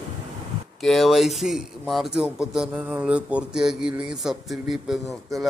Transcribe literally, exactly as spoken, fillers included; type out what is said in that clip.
K Y C March മുപ്പത്തൊന്നിനുള്ളിൽ പൂർത്തിയാക്കിയില്ലെങ്കിൽ subsidy നിർത്തലാക്കും.